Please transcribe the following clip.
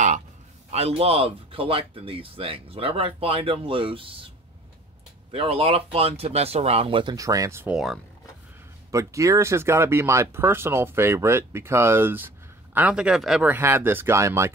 I love collecting these things. Whenever I find them loose, they are a lot of fun to mess around with and transform. But Gearz has got to be my personal favorite because I don't think I've ever had this guy in my